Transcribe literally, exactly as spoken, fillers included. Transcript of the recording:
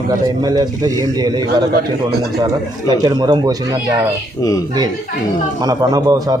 గత ఎమ్మెల్యే సుద్ధా ఏం చేయలేదు. ఇవరకు వచ్చి రెండు మూడు సార్లు లక్షలు మురం పోసిన లేదు. మన ప్రణవ్ బాబు సార్.